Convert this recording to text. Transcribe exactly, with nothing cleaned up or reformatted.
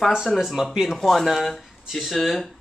发生了什么变化呢？其实。